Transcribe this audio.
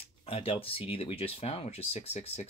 delta CD that we just found, which is 666.